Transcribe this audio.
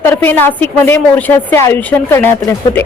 तर्फे नाशिकमध्ये मोर्चाचे आयोजन करण्यात आले होते.